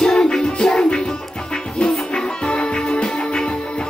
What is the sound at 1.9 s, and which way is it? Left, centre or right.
Music, left.